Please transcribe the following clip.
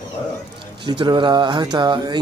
Hlýtur að vera hægt að.